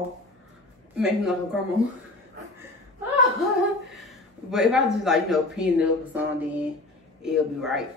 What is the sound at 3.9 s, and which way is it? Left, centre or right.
Speech, centre.